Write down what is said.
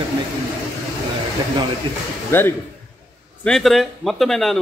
Making technology. Very good. ಸ್ನೇಹಿತರೆ, ಮತ್ತೊಮ್ಮೆ ನಾನು.